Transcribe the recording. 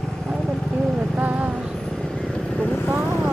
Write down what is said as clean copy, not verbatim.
Ở bên kia người ta cũng có.